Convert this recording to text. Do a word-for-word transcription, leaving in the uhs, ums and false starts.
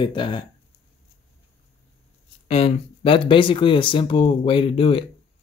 At that. And that's basically a simple way to do it.